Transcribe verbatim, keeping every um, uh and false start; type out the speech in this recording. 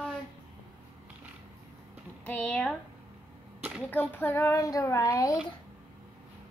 There. You can put her on the ride.